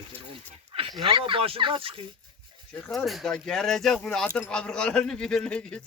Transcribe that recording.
E ama başında çıkıyor. Çıkar da gelecek bunu atın kaburgalarını birbirine geç.